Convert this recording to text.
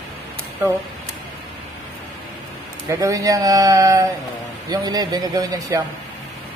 Ito. Gagawin niyang yung 11, gagawin niyang siyam.